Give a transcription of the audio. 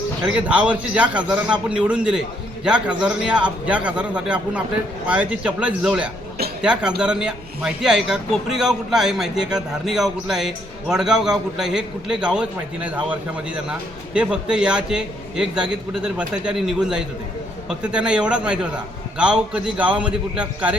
कारण की 10 वर्षे ज्या खासदारांना आपण निवडून दिले, ज्या खासदारांसाठी आपण आपल्या पायाची चपला झिजवल्या, त्या खासदारांनी माहिती आहे का कोपरी गाव कुठलं आहे, माहिती आहे का धारणी गाव कुठलं आहे, वडगाव गाव कुठलं आहे? हे कुठले गावच माहिती नाही 10 वर्षामध्ये त्यांना. ते फक्त याचे एक जागेत कुठेतरी बसायचे आणि निघून जायचे होते. फक्त त्यांना एवढाच माहिती होता गाव कधी गावामध्ये कुठल्या कार्य.